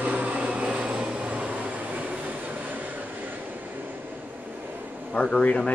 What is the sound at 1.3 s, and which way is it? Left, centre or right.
Vehicle, right.